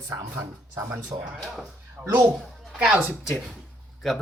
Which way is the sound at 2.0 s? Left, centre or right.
Right.